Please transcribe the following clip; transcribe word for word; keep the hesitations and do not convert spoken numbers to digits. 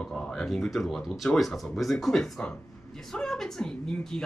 か焼肉行ってる動画どっちが多いですか？そう別に区別つかん。いや、それは別に人気が。